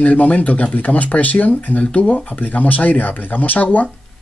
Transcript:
En el momento que aplicamos presión en el tubo, aplicamos aire o aplicamos agua,